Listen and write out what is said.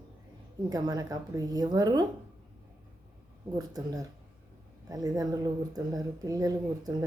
ఇంకా మనకు అప్పుడు ఎవరు గుర్తుండరు, తల్లిదండ్రులు గుర్తుండరు, పిల్లలు గుర్తుండరు.